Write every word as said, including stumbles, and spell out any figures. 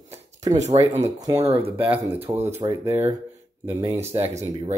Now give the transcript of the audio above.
It's pretty much right on the corner of the bathroom. The toilet's right there. The main stack is gonna be right.